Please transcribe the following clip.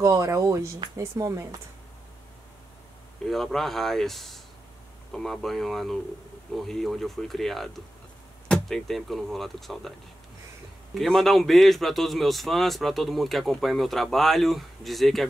Agora, hoje, nesse momento? Eu ia lá pra Arraias, tomar banho lá no rio onde eu fui criado. Tem tempo que eu não vou lá, tô com saudade. Queria mandar um beijo pra todos os meus fãs, pra todo mundo que acompanha meu trabalho, dizer que